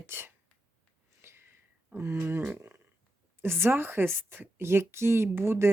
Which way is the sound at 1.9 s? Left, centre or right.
Right.